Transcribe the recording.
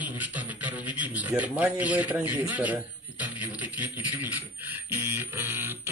Штаммы коронавируса. Германиевые транзисторы. Там, где вот эти летучие мыши. И